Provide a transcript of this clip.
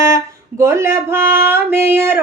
ಗೊಲ್ಲಭಾಮೆಯರೊಡನೆ.